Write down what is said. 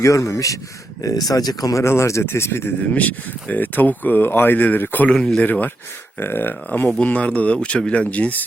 Görmemiş. Sadece kameralarca tespit edilmiş tavuk aileleri, kolonileri var. Ama bunlarda da uçabilen cins.